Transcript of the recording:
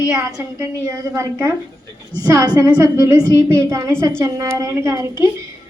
ఆచంట నియోజకవర్గ శాసనసభ్యులు శ్రీ పితాని సత్యనారాయణ గారికి.